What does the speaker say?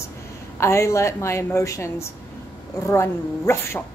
I let my emotions run roughshod.